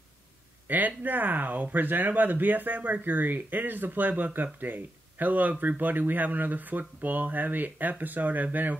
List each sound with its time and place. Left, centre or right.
0.7 s speech: right